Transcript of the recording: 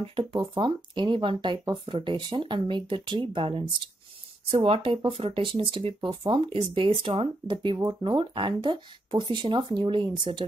To perform any one type of rotation and make the tree balanced. So what type of rotation is to be performed is based on the pivot node and the position of newly inserted.